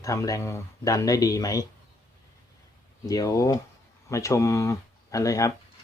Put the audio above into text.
ทำแรงดันได้ดีไหม เดี๋ยวมาชมกันเลยครับ